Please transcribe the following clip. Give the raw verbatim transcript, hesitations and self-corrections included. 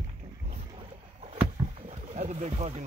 That's a big fucking.